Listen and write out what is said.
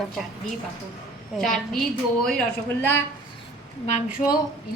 চাটনি, পাঁপড়, চাটনি, দই, রসগোল্লা, মাংস।